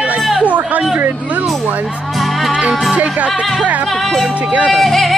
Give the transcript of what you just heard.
Like 400 little ones, and to take out the crap and put them together.